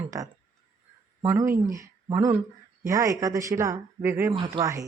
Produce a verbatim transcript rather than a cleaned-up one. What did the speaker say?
म्हणतात. म्हणून म्हणून ह्या एकादशीला वेगळे महत्त्व आहे.